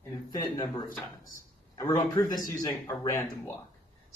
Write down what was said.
an infinite number of times. And we're going to prove this using a random walk.